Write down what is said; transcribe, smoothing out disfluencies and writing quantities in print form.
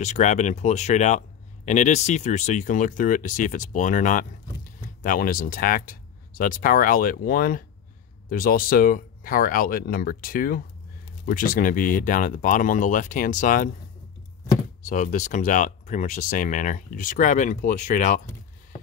Just grab it and pull it straight out. And it is see-through, so you can look through it to see if it's blown or not. That one is intact. So that's power outlet one. There's also power outlet number two, which is going to be down at the bottom on the left-hand side. So this comes out pretty much the same manner. You just grab it and pull it straight out.